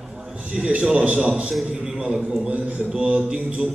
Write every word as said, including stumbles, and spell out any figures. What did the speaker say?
谢谢肖老师啊，声情并茂的给我们很多叮嘱。